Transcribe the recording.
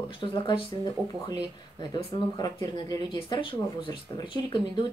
Что злокачественные опухоли это в основном характерно для людей старшего возраста, врачи рекомендуют.